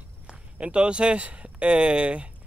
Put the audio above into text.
Entonces,